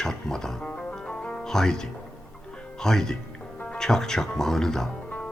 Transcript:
Çatmadan. Haydi, haydi, çak çakmağını da.